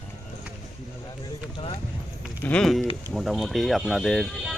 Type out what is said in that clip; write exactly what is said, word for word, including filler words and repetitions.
মোটামুটি আপনাদের।